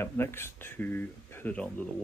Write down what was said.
Up next to put it onto the